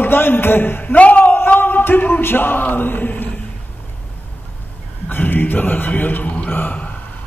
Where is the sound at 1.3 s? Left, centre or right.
Left.